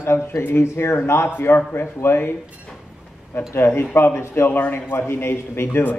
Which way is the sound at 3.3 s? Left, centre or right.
Left.